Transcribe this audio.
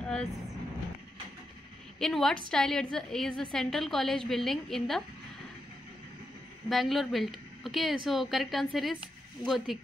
In what style is the Central College building in the Bangalore built? Okay, so correct answer is Gothic.